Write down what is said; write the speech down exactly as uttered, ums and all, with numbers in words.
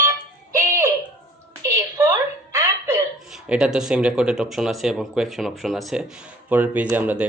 A. A for apple. এটা তো same recorded option আছে এবং কোয়েকশন অপশন আছে। পরের পেজে আমরা।